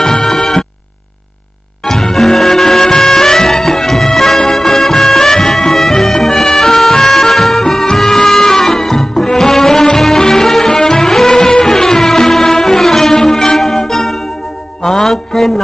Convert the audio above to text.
आँख।